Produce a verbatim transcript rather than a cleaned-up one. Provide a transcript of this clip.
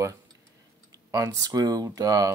Unscrew the